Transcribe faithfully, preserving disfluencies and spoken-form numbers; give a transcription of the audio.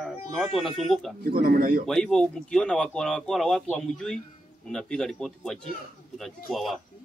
Kuna watu wanazunguka. Iko namna hiyo. Kwa hivyo mkiona wakora wakora watu hamjui, mnapiga ripoti kwa chief, tunachukua wao.